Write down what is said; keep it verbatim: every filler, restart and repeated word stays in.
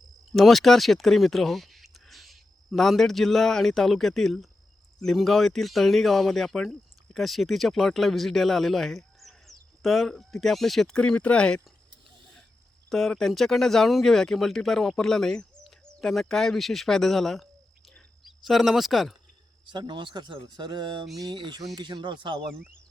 नमस्कार शेतकरी मित्र हो, नांदेड जिल्हा आणि तालुक्यातील लिमगाव येथील तळणी गावामध्ये आपण एका शेतीच्या प्लॉटला व्हिजिट द्यायला आलेलो आहे. तर तिथे आपले शेतकरी मित्र आहेत, तर त्यांच्याकडनं जाणून घेऊया की मल्टीप्लायर वापरला नाही त्यांना काय विशेष फायदा झाला. सर नमस्कार. सर नमस्कार सर. सर मी यशवंत किशनराव सावंत.